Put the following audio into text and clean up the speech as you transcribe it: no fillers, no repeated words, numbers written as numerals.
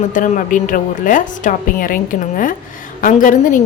சமுத்திரம் அப்படின்ற ஊரில் ஸ்டாப்பிங் இறங்கிக்கணுங்க. அங்கேருந்து நீங்கள்